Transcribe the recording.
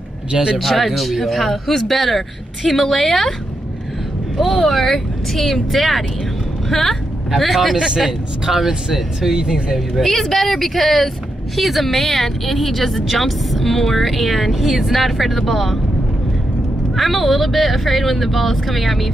Judge of how good we are. Who's better, Team Aleigha or Team Daddy? Huh? Have common sense. Common sense. Who do you think is gonna be better? He's better because he's a man and he just jumps more and he's not afraid of the ball. I'm a little bit afraid when the ball is coming at me.